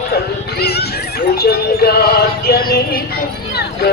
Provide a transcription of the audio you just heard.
కల్కి భుజంగాద్యనేక.